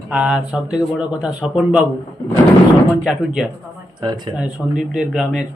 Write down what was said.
আর সব থেকে বড় কথা স্বপনবাবু, স্বপন চাটুজ্যে, আচ্ছা, সন্দীপদের গ্রামের।